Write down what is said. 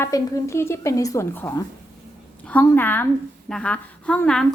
เป็นพื้นที่ที่เป็นในส่วนของ ห้องน้ำนะคะ ห้องน้ำ